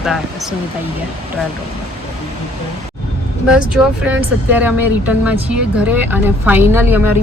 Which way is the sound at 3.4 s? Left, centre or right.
Centre.